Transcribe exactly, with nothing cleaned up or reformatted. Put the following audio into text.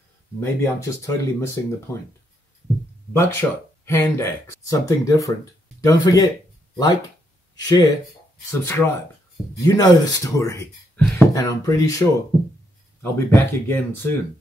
Maybe I'm just totally missing the point. Buckshot, Handaxe, something different. Don't forget, like, share, subscribe. You know the story. And I'm pretty sure I'll be back again soon.